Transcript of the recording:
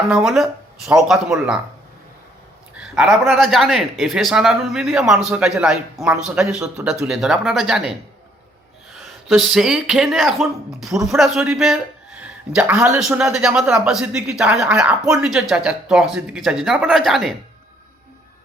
নাম হলো শওকত মোল্লা। আর আপনারা জানেন এফএস আনারুল মিডিয়া মানুষের কাছে সত্যটা তুলে ধরে, আপনারা জানেন। তো সেইখানে এখন ফুরফুরা শরীফের যে আহলে সুন্নাতে জামাতের আব্বাস সিদ্দিকী আপন নিজের চাচা তহা সিদ্দিকী চাচা, আপনারা জানেন।